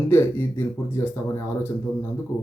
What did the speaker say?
ముందే దీన్ని పూర్తి చేస్తామనే ఆలోచనతో ఉన్నందుకు.